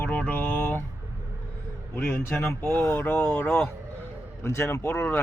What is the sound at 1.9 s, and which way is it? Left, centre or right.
A man's voice, left.